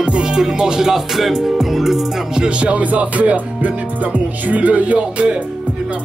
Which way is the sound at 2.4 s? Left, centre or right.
Right.